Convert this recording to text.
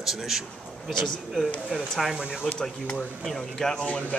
That's an issue. Which is at a time when it looked like you were, you got Owen back.